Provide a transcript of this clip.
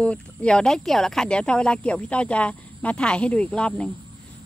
เดี๋ยวได้เกี่ยวแล้วค่ะ เดี๋ยวถ้าเวลาเกี่ยวพี่ต้อยจะมาถ่ายให้ดูอีกรอบหนึ่ง